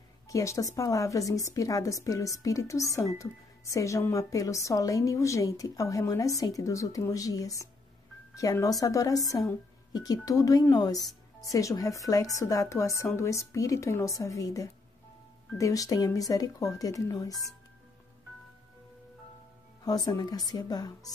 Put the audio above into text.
Que estas palavras inspiradas pelo Espírito Santo sejam um apelo solene e urgente ao remanescente dos últimos dias. Que a nossa adoração e que tudo em nós seja o reflexo da atuação do Espírito em nossa vida. Deus tenha misericórdia de nós. Rosana Garcia Barros.